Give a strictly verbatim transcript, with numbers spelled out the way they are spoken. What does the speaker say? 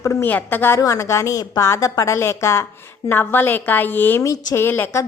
ఇప్పుడు మీ అత్తగారు అనగానే బాధపడలేక, నవ్వలేక, ఏమీ చేయలేక.